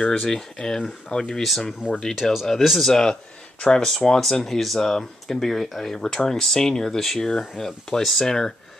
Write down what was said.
Jersey, and I'll give you some more details. This is Travis Swanson. He's going to be a returning senior this year, plays center.